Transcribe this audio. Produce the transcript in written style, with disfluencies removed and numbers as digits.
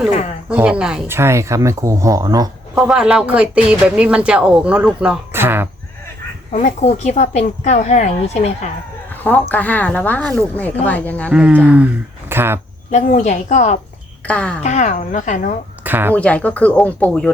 ลูกหรือยังไง ใช่ครับแม่ครูเหาะเนาะ เพราะว่าเราเคยตีแบบนี้มันจะออกเนาะลูกเนาะ ครับ อ๋อแม่ครูคิดว่าเป็น95อย่างนี้ใช่ไหมคะ เหาะกะห้าแล้วว่าลูกแม่ก็ว่าอย่างนั้นเลยจ้า อืมครับ แล้วงูใหญ่ก็ เก้า 9เนาะค่ะเนาะ ครับ งูใหญ่ก็คือองค์ปู่อยู่